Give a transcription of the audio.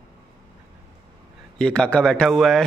ये काका बैठा हुआ है।